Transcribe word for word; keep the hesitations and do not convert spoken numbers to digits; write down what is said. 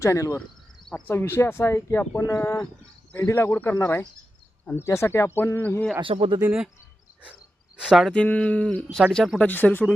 चॅनेलवर. आजचा विषय असा आहे की आपण अ, भेंडी लागवड करणार आहे आणि त्यासाठी आपण हे अशा पद्धतीने साडेतीन साडेचार फुटाची सरी सोडून.